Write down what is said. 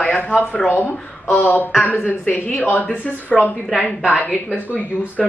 आया था from Amazon से ही और this is from the brand Baggit. मैं इसको यूज कर